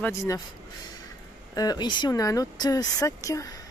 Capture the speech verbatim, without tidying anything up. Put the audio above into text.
quatre-vingt-dix-neuf. Euh, ici, on a un autre sac.